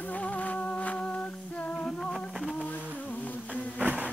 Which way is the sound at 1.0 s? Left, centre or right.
Left.